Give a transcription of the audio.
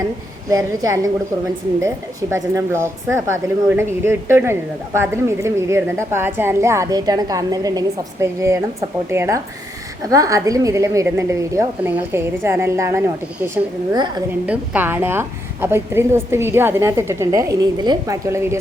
വേറൊരു ചാനലും കൂടി കുറുവൻസുണ്ട്, ഷീബാചന്ദ്രൻ വ്ളോഗ്സ്. അപ്പോൾ അതിലും കൂടെ വീഡിയോ ഇട്ടുകൊണ്ടിരുന്നത്. അപ്പോൾ അതിലും ഇതിലും വീഡിയോ ഇടുന്നുണ്ട്. അപ്പോൾ ആ ചാനൽ ആദ്യമായിട്ടാണ് കാണുന്നവരുണ്ടെങ്കിൽ സബ്സ്ക്രൈബ് ചെയ്യണം, സപ്പോർട്ട് ചെയ്യണം. അപ്പോൾ അതിലും ഇതിലും ഇടുന്നുണ്ട് വീഡിയോ. അപ്പോൾ നിങ്ങൾക്ക് ഏത് ചാനലിലാണ് നോട്ടിഫിക്കേഷൻ വരുന്നത് അത് രണ്ടും കാണുക. അപ്പോൾ ഇത്രയും ദിവസത്തെ വീഡിയോ അതിനകത്ത് ഇട്ടിട്ടുണ്ട്. ഇനി ഇതിൽ ബാക്കിയുള്ള വീഡിയോസ്.